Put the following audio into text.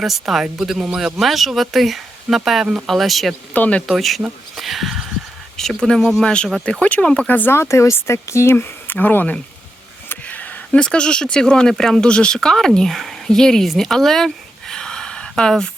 Виростають. Будемо ми обмежувати, напевно, але ще то не точно, що будемо обмежувати. Хочу вам показати ось такі грони. Не скажу, що ці грони прям дуже шикарні, є різні, але